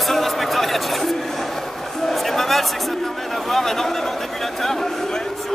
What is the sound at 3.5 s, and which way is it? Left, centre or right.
Speech, centre.